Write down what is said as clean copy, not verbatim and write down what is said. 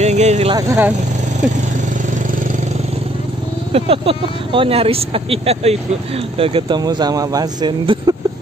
Nggih, silakan. Oh, nyari saya, Ibu. Ketemu sama pasien tuh.